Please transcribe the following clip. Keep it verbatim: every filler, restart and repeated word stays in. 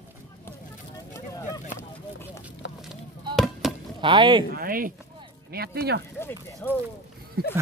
Hay. Hay. Nét đi nhở.